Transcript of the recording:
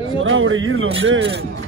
சுறாவோட ஈரல் வந்து.